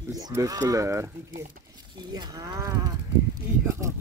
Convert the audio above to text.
बिल्कुल। Ja.